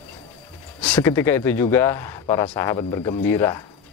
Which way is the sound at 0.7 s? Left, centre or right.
Centre.